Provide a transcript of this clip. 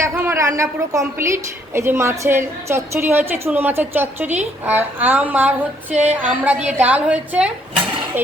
দেখো আমার রান্না পুরো কমপ্লিট। এই যে মাছের চচ্চড়ি হয়েছে, চুনো মাছের চচ্চড়ি, আর আম আর হচ্ছে আমড়া দিয়ে ডাল হয়েছে।